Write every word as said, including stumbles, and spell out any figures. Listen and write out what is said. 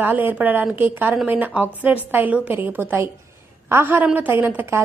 రాళ్ళు ఏర్పడడానికి కారణమైన ఆక్సలేట్ స్థాయిలు పెరిగిపోతాయి. ఆహారంలో తగినంత.